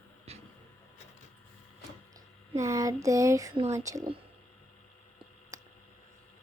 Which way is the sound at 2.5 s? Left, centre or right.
Centre.